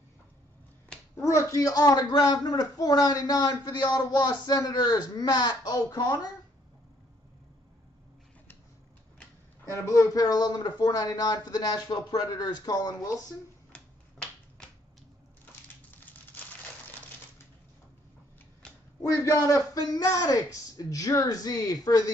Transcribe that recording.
Rookie autograph number to 499 for the Ottawa Senators, Matt O'Connor. And a blue parallel number to 499 for the Nashville Predators, Colin Wilson. We've got a Fanatics jersey for the